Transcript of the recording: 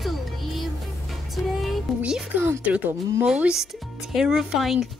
To leave today. We've gone through the most terrifying